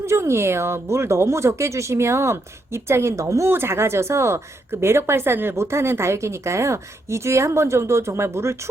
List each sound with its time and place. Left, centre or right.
0.0 s speech: right
3.5 s speech: right